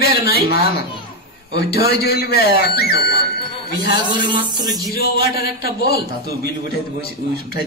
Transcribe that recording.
নাই? না না, ওইটাই জ্বলবে একই তোমার। বিহা করে মাত্র 0 ওয়াটের একটা বল। তা তো বিল উঠাইতে বসে উঠাই।